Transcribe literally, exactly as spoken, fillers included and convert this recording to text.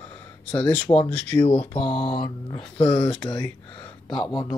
So this one's due up on Thursday. That one